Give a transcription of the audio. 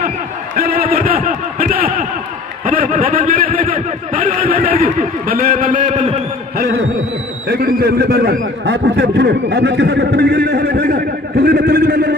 ए बाबा हट जा, हमारे बाबा मेरे ताली वाले जोरदार की। बल्ले बल्ले बल्ले। हेलो हेलो, एक मिनट पहलवान, आप उससे सुनो, आप लोग के साथ बदतमीजी करिए, बैठेगा दूसरी बदतमीजी।